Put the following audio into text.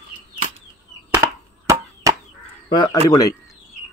ഇപ്പോൾ അടിപൊളിയായി.